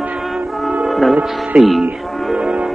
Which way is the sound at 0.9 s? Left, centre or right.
Centre.